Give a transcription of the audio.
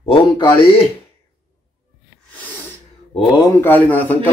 ఓం కాళీ, ఓం కాళీ. నా సంకల్ప.